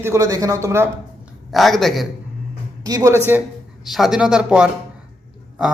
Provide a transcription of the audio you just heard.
গুলো দেখে নাও তোমরা। এক দেখের কি বলেছে, স্বাধীনতার পর।